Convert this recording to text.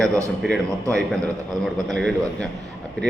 అజ్ఞాతవాసం పీరియడ్ మొత్తం అయిపోయిన తర్వాత 13-14 ఏళ్ళు ఆ పీరియడ్.